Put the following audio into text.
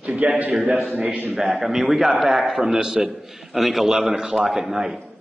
To get to your destination back. I mean, we got back from this at, I think, 11 o'clock at night.